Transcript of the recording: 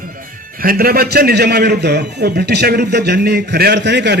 हैदराबादच्या निजामाविरुद्ध व ब्रिटिशाविरुद्ध ज्यांनी खऱ्या अर्थाने कार्य.